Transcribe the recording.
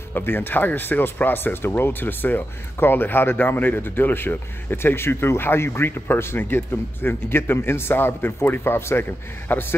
Of the entire sales process, the road to the sale. Call it How to Dominate at the Dealership. It takes you through how you greet the person and get them inside within 45 seconds, how to sit